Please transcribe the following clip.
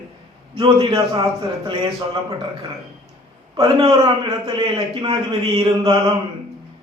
ஜோதிட சாஸ்திரத்திலே சொல்லப்பட்டிருக்கிறது. 11ஆம் இடத்திலே லக்கினாதிபதி இருந்தாலும்